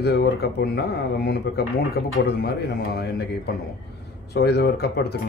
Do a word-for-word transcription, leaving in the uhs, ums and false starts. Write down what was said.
இது ஒரு கப்புன்னா மூணு கப் மூணு கப்பு போடுறது மாதிரி நம்ம இன்றைக்கி பண்ணுவோம். ஸோ இது ஒரு கப் எடுத்துக்கணும்.